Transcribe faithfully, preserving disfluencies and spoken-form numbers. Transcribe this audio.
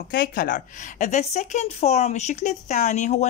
Okay, color. The second form، الشكل الثاني هو.